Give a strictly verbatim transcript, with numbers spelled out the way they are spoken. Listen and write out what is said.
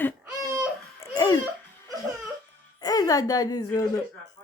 Ez, ez anneannesi onu.